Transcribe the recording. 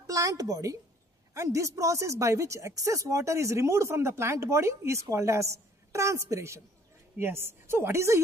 Plant body, and this process by which excess water is removed from the plant body is called as transpiration. Yes. So what is the